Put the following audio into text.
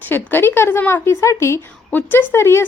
शेतकरी कर्जमाफीसाठी उच्चस्तरीय.